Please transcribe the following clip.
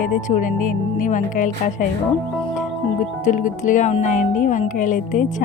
అయితే చూడండి ఎన్ని వంకాయలు కాసాయో, గుత్తులు గుత్తులుగా ఉన్నాయండి వంకాయలు అయితే.